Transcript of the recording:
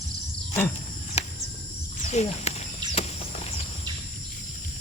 Iya.